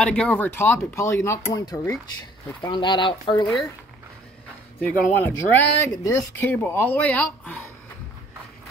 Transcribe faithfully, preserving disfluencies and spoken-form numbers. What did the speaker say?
To go over top, it's probably not going to reach. We found that out earlier. So you're gonna wanna drag this cable all the way out.